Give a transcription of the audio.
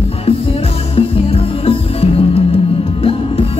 เมรอนเมรอนเมรอนเลย